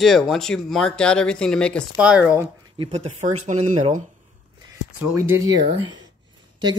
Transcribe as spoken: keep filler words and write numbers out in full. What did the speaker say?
Do. Once you've marked out everything to make a spiral, you put the first one in the middle. So what we did here, take